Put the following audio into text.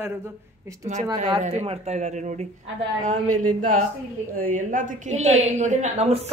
ಇರೋದು ಎಷ್ಟು ಚೆನ್ನಾಗಿ ಆರತಿ ಮಾಡ್ತಾ ಇದ್ದಾರೆ ನೋಡಿ. ಆಮೇಲಿಂದ ಎಲ್ಲದಕ್ಕಿಂತ ನಮಸ್ಕಾರ.